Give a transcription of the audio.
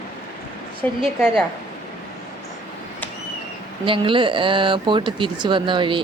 ശല്യക്കാരാ. ഞങ്ങൾ പോയിട്ട് തിരിച്ചു വന്ന വഴി.